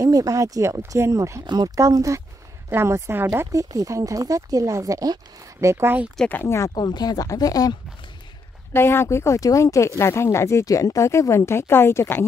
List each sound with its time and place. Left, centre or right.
0.0 s speech: right
1.4 s speech: right
1.8 s speech: right
2.7 s a woman's voice: right
3.5 s speech: right
5.6 s a woman's voice: right
6.4 s speech: left
6.7 s speech: left
7.2 s speech: left
8.7 s speech: left